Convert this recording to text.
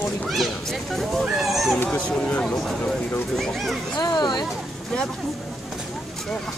Tourner que sur lui-même, non? J'ai l'impression de galoper partout. Ah ouais.